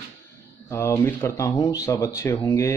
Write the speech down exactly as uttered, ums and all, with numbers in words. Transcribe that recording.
उम्मीद करता हूँ सब अच्छे होंगे।